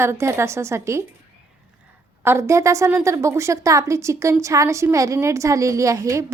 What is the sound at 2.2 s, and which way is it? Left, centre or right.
A woman's voice, right.